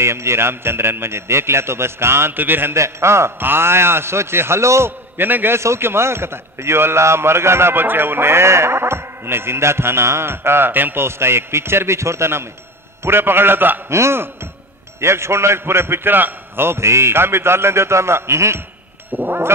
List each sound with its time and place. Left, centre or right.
0.0 s a man's voice: right
2.7 s a man's voice: right
19.1 s cat: right